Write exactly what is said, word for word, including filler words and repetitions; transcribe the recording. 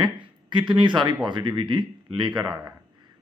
कितनी सारी पॉजिटिविटी लेकर आया है।